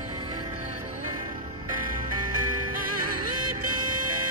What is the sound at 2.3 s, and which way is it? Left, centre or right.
Music, right.